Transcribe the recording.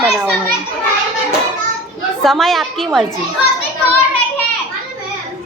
બનાવવો હોય. સમય આપકી મરજી.